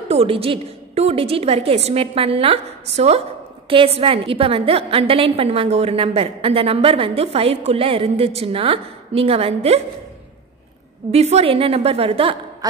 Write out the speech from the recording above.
2 digit. 2 digit வரைக்கும் estimate பண்ணலாம். So case 1, இப்போ வந்து அண்டர்லைன் பண்ணுவாங்க ஒரு நம்பர். அந்த நம்பர் வந்து 5க்குள்ளே இருந்துச்சுன்னா நீங்கள் வந்து பிஃபோர் என்ன நம்பர் வருதோ.